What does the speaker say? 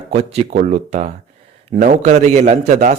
ಕೊಚ್ಚಿಕೊಳ್ಳುತ್ತಾ ನೌಕರರಿಗೆ ಲಂಚ.